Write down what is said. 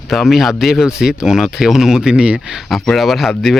তো আমি হাত দিয়ে ফেলছি, তো ওনার থেকে অনুমতি নিয়ে আপনারা আবার হাত দিবেন।